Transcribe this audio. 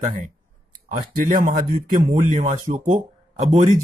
है। ऑस्ट्रेलिया महाद्वीप के मूल निवासियों को अबोरिजिन।